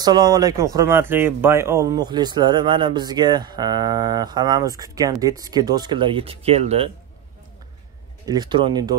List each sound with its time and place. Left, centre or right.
0.0 s speech: centre
8.3 s speech: centre